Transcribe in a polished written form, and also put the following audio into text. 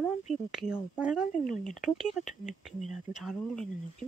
까만 피부 귀여워. 빨간색 눈이라 토끼 같은 느낌이라 좀 잘 어울리는 느낌?